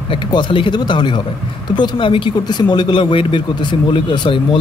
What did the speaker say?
একটা কথা লিখে দেবো, তাহলেই হবে। তো প্রথমে আমি কি করতেছি, মলিকুলার ওয়েট বের করতেছি, সরি।